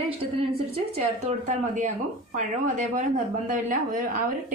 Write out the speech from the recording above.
ഇഷ്ടത്തിനനുസരിച്ച് ചേർത്ത് കൊടുത്താൽ മതിയാകും. പഴവും അതേപോലെ നിർബന്ധമില്ല, ആ ഒരു